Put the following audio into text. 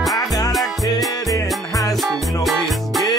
I got a kid in high school, you know he's getting.